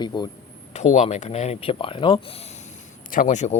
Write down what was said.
ကိုထိုးရမယ်ဂဏန်းတွေဖြစ်ပါတယ်နော်6ခွန်8 9။